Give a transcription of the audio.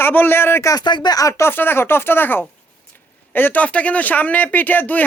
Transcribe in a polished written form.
Double লেয়ারের কাজ থাকবে। আর টপটা দেখো, টপটা দেখাও। এই যে টপটা কিন্তু সামনে পিঠে দুই।